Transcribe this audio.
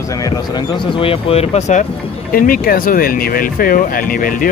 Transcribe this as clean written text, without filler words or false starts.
De mi rostro. Entonces voy a poder pasar, en mi caso, del nivel feo al nivel